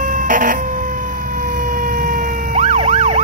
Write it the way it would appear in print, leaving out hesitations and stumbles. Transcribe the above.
(no speech)